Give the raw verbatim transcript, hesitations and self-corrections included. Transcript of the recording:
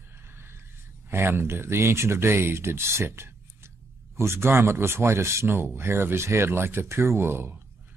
And the Ancient of Days did sit, whose garment was white as snow, hair of his head like the pure wool.